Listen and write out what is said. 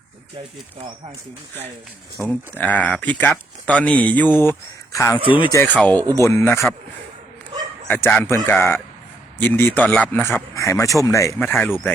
สนใจติดต่อทางศูนย์วิจัย ของ พิกัดตอนนี้อยู่ข้างศูนย์วิจัยเขาอุบลนะครับ อาจารย์เพิ่นก็ ยินดีต้อนรับนะครับให้มาชมได้มาถ่ายรูปได้